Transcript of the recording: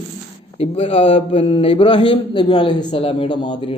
പിന്നെ ഇബ്രാഹിം നബി അലൈഹിസ്സലാമയുടെ മാതിരി.